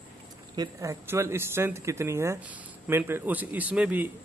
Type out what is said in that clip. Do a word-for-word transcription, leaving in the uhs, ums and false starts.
फिर actual strength कितनी है मेन प्लेट, उस इसमें भी।